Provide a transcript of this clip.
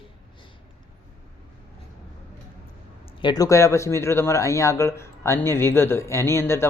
એટલું કર્યા પછી મિત્રો, તમારે અહીંયા આગળ અન્ય વિગતો એની અંદર.